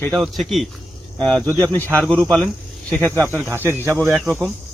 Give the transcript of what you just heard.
সেটা হচ্ছে কি, যদি আপনি ষাঁড় গরু পালেন সেক্ষেত্রে আপনার ঘাসের হিসাব হবে একরকম।